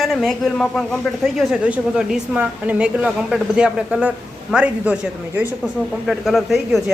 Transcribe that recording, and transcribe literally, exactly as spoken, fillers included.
અને મેગવેલમાં પણ કમ્પ્લીટ થઈ ગયો છે. જોઈ શકો છો, ડીશમાં અને મેગવેલમાં કમ્પ્લીટ બધી આપણે કલર મારી દીધો છે. તમે જોઈ શકો છો, કમ્પ્લીટ કલર થઈ ગયો છે.